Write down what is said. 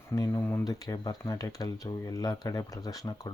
ನೀನು ಮುಂದಕ್ಕೆ ಭರತನಾಟ್ಯ ಕಲಿತು ಎಲ್ಲ ಕಡೆ ಪ್ರದರ್ಶನ ಕೊಡು.